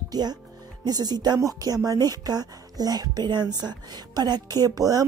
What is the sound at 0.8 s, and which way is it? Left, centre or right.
Speech, right.